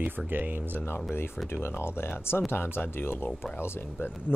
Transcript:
for games and not really for doing all that. Sometimes I do a little browsing, but